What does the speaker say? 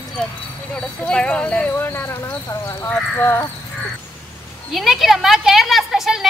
இதோட சுவை எவ்வளோ நேரம் ஆனாலும் பரவாயில்ல. அப்பா இன்னைக்கு நம்ம கேரளா ஸ்பெஷல்.